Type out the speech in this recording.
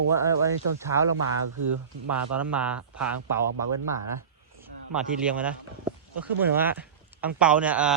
ว่าไอ้ตอนเช้าเรามาคือมาตอนนั้นมาพาอังเปาอังเปาเป็นหมานะ หมาที่เลี้ยงไว้นะ ก็คือเหมือนว่าอังเปาเนี่ย